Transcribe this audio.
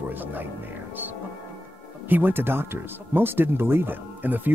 For his nightmares. He went to doctors. Most didn't believe him, and the few